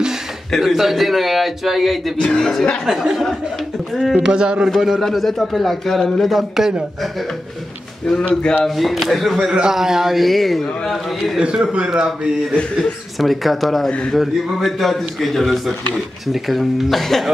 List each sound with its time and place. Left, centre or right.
0.6 s a man's voice: centre
2.1 s speech: centre
2.9 s a man's voice: centre
3.9 s a man's voice: centre
4.3 s a man's voice: centre
4.6 s a man's voice: centre
8.6 s a man's voice: centre
9.4 s a man's voice: centre
11.8 s a man's voice: centre
13.2 s a man's voice: centre